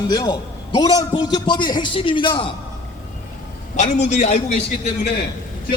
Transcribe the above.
노란 봉투법이 핵심입니다. 많은 분들이 알고 계시기 때문에 제가.